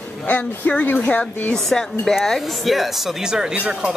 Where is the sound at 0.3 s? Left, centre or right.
Left.